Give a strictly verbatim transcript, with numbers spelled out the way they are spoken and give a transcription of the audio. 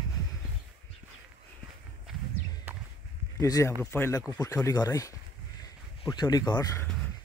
यो चाहिँ हाम्रो पहिलाको पुर्ख्यौली घर है, पुर्ख्यौली घर।